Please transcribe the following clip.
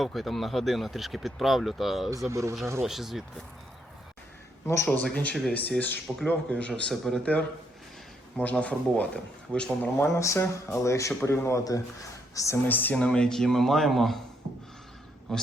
Там на годину трішки підправлю та заберу вже гроші звідти. Ну що, закінчив я з цією шпакльовкою, вже все перетер, можна фарбувати. Вийшло нормально все, але якщо порівнювати з цими стінами, які ми маємо, ось.